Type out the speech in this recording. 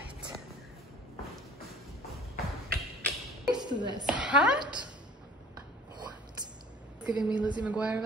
What is this hat? What? It's giving me Lizzie McGuire.